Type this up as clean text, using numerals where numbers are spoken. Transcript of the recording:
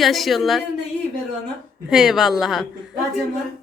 Yaşıyorlar. Yerine iyi ver onu. Eyvallah. Bacımın.